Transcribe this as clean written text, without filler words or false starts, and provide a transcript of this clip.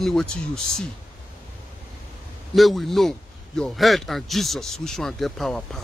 Me wetin you see. May we know your head and Jesus, which one get power pass.